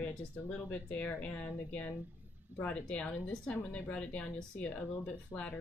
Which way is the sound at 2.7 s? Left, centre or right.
Left.